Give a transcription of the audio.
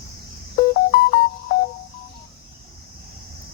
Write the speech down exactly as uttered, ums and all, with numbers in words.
(no speech)